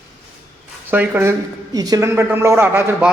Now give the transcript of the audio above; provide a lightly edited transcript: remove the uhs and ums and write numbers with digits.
So ఇక్కడ ఈ children బెడ్రూమ్లో కూడా అటాచ్డ్.